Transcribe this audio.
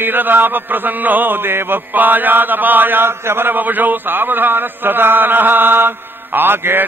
प्रसन्नो देवः पायादपायास्य परवपुषौ सावधानः सदानः। आके।